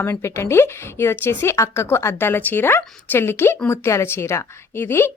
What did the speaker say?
Comment పెట్టండి. ఇది వచ్చేసి అక్కకు అద్దాల చీర, చెల్లికి ముత్యాల చీర. ఇది.